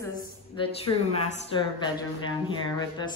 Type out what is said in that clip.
This is the true master bedroom down here with the